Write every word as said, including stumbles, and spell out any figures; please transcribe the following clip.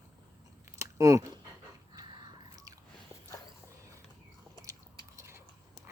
Mm.